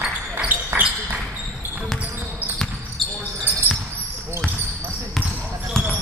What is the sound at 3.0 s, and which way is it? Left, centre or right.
Basketball bounce, centre.